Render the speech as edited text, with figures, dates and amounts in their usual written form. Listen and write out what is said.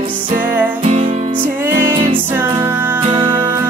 Setting sun.